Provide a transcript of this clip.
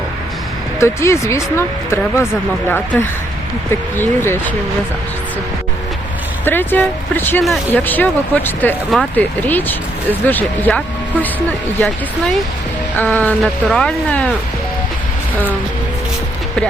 Тоді, звісно, треба замовляти такі речі в візажці. Третя причина: якщо ви хочете мати річ з дуже якісної, натуральної пряжі.